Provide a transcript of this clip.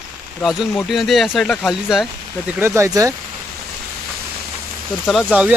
तर अजून मोठी नदी या साईडला खालीच आहे, तर तिकडेच जायचं आहे. तर चला जाऊया.